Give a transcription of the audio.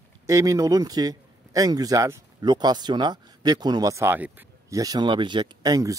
Emin olun ki en güzel lokasyona ve konuma sahip. Yaşanılabilecek en güzel.